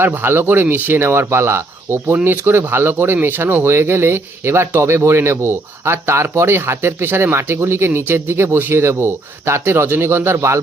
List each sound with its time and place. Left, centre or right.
0.1 s speech: right
2.2 s speech: right